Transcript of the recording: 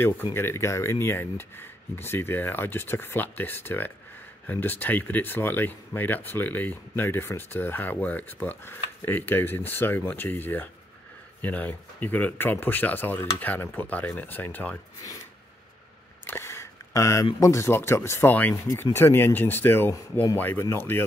Still couldn't get it to go. In the end, you can see there, I just took a flat disc to it and just tapered it slightly. Made absolutely no difference to how it works, but it goes in so much easier. You know, you've got to try and push that as hard as you can and put that in at the same time. Once it's locked up, it's fine. You can turn the engine still one way, but not the other.